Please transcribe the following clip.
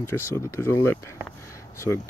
Just so that there's a lip so it